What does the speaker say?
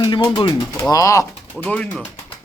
Limon da oyunlu. Aa, o da oyunlu.